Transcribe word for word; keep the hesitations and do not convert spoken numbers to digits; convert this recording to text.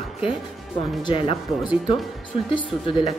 Con gel apposito sul tessuto della